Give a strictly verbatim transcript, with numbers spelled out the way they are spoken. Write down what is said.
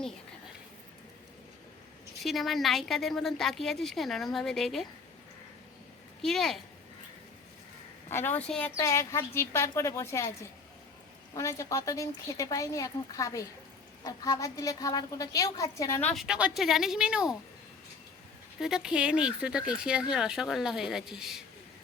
একেবারে সিনেমার নায়িকাদের মতন তাকিয়ে আছিস কেন ওরমভাবে রেগে? কি রে? আর ও সেই একটা এক হাত জিভ বার করে বসে আছে, মনে হচ্ছে কতদিন খেতে পাইনি, এখন খাবে। আর খাবার দিলে খাবারগুলো কেউ খাচ্ছে না, নষ্ট করছে জানিস মিনু। তুই তো খেয়ে নিস, তুই তো কেশিরাসের রসগোল্লা হয়ে গেছিস।